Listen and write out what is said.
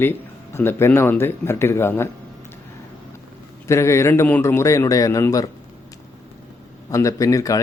அந்த பெண்ணை வந்து மிரட்டியிருக்காங்க. பிறகு 2-3 முறை என்னுடைய நண்பர் அந்த பெண்ணிற்கு.